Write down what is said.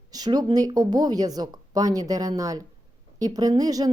Шлюбний обов'язок, пані де Реналь, і принижена.